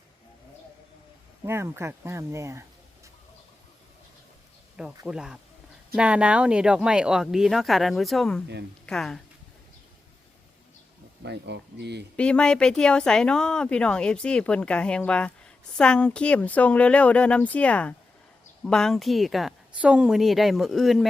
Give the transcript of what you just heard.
งามคักงามแน่ ดอกกุหลาบ หน้าหนาวนี่ดอกไม้ออกดีเนาะค่ะท่านผู้ชม แม่น ค่ะ ไม่ออกดี ปีใหม่ไปเที่ยวไสเนาะพี่น้อง FC เพิ่นก็แฮงว่า สั่งครีมส่งเร็วๆเด้อน้ำเชีย บางที่ก็ส่งมื้อนี้ได้มื้ออื่นแหม